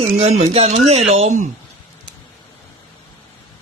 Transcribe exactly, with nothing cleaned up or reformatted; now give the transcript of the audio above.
เงินเหมือนกันมั้งเนี่ยลม